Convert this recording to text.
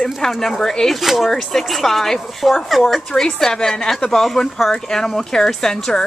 Impound number A4654437 at the Baldwin Park Animal Care Center.